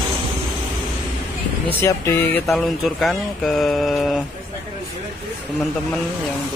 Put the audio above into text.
Ini siap kita luncurkan ke teman-teman yang.